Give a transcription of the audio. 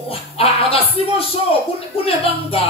Akasiko sure kunebangani.